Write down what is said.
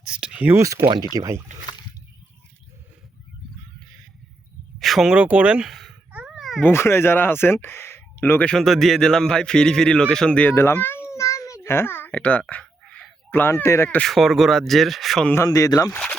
Huge quantity ভাই। সংগ্রহ করেন বগুড়ায় যারা আছেন, লোকেশন তো দিয়ে দিলাম ভাই, free free location দিয়ে দিলাম। হ্যাঁ, একটা প্লান্টের একটা স্বর্গরাজ্যের সন্ধান দিয়ে দিলাম।